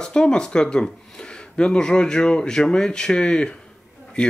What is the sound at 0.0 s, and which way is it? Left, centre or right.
Speech, centre.